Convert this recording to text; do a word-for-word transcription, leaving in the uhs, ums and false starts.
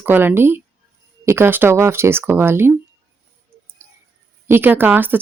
చేసుకోవాలండి. ఇక stove off చేసుకోవాలి. ఇక కాస్త.